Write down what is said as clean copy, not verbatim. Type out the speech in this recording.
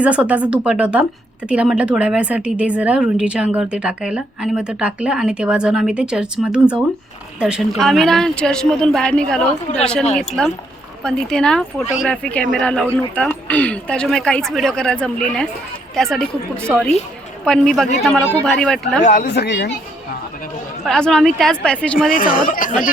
तिचा स्वतःचा दुपट होता, तर तिला म्हटलं थोड्या वेळासाठी दे जरा रुंजीच्या अंगावरती टाकायला आणि मग तो टाकलं आणि तेव्हा जाऊन आम्ही ते चर्चमधून जाऊन दर्शन करून आम्ही ना चर्चमधून बाहेर निघालो, दर्शन घेतलं, पण तिथे ना photography camera allowed नव्हता, त्याच्यामुळे काहीच व्हिडिओ करायला जमली नाही. त्यासाठी खूप खूप सॉरी. पण मी बघितलं, मला खूप भारी वाटलं. आली सगळी. पण अजून आम्ही त्याच पॅसेजमध्येच आहोत म्हणजे.